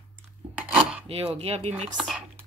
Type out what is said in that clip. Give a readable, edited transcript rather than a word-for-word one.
ये हो गया अभी मिक्स।